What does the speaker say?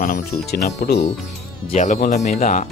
మనం చూచినప్పుడు జలముల మీద.